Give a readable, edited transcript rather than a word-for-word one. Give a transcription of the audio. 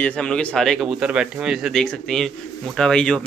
जैसे हम लोग के सारे कबूतर बैठे हुए हैं, जैसे देख सकते हैं मोटा भाई जो।